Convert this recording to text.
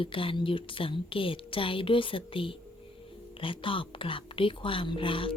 การหยุดสังเกตใจด้วยสติ และตอบกลับด้วยความรัก